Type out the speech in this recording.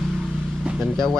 Mình cho.